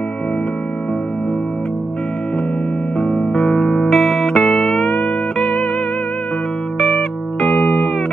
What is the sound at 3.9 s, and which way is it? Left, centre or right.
Music, centre.